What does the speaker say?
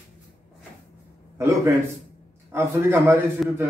Hello friends, आप सभी का हमारे इस यूट्यूब चैनल।